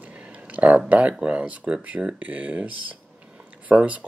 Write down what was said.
Our background scripture is 1